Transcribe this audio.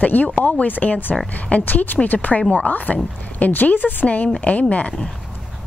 that you always answer, and teach me to pray more often. In Jesus' name, amen.